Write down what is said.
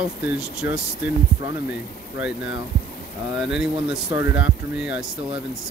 Is just in front of me right now. And anyone that started after me, I still haven't seen.